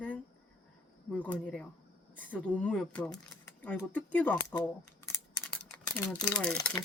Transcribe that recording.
물건이래요. 진짜 너무 예뻐요. 아, 이거 뜯기도 아까워. 얘는 뜯어야겠어.